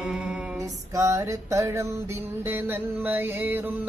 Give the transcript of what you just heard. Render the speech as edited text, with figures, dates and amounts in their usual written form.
നിസ്കാരത്തഴമ്പിന്റെ നന്മയേറും.